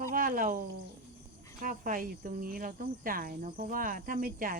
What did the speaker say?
ราะว่าเรา ค่าไฟอยู่ตรงนี้เราต้องจ่ายเนาะเพราะว่าถ้าไม่จ่าย